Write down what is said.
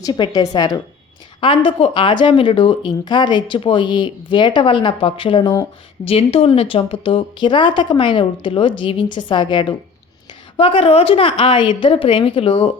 విడిచిపెట్టేశారు. అందుకు ఆజామిళుడు ఇంకా రెచ్చిపోయి వేట వలన పక్షులను, జంతువులను చంపుతూ కిరాతకమైన వృత్తిలో జీవించసాగాడు. ఒక రోజున ఆ ఇద్దరు ప్రేమికులు